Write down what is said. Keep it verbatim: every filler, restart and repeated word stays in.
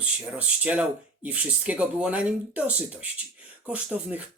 Się rozścielał i wszystkiego było na nim do sytości. Kosztownych.